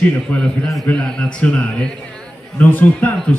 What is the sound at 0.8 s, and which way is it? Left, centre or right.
A man's voice, centre.